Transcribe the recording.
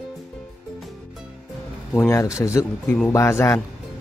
Ngôi nhà được xây dựng với quy mô 3 gian.